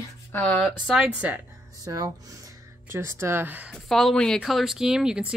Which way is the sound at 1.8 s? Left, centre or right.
Right.